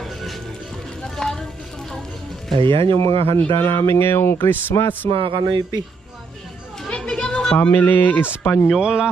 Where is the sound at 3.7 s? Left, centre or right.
Left.